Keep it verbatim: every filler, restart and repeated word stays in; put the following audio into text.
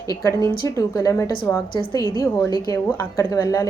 ఇక్కడ నుంచి two kilometres walk చేస్తే ఇది హోలీ కేవ్. అక్కడికి వెళ్ళాలి.